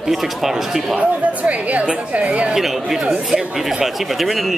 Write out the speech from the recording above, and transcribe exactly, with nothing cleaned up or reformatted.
Beatrix Potter's teapot. Oh, that's right, yes, But, okay, yeah. You know, Beatrix, who cares Beatrix Potter's teapot? They're in